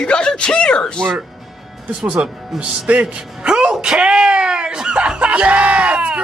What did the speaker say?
You guys are cheaters! This was a mistake. Who cares? Yes!